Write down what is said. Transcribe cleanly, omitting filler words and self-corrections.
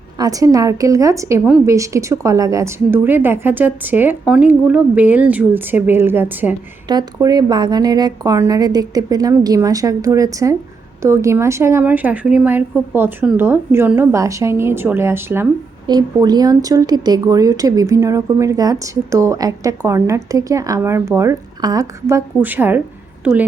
আছে নারকেল গাছ এবং বেশ কিছু কলা গাছ। দূরে দেখা যাচ্ছে অনেকগুলো বেল ঝুলছে বেল গাছে। হঠাৎ করে বাগানের এক কর্নারে দেখতে পেলাম গিমা শাক ধরেছে। তো গিমা শাক আমার শাশুড়ি মায়ের খুব পছন্দ, জন্য বাসায় নিয়ে চলে আসলাম। এই পলি অঞ্চলটিতে গড়ে ওঠে বিভিন্ন রকমের গাছ। তো একটা কর্নার থেকে আমার বর আখ বা কুষার তুলে।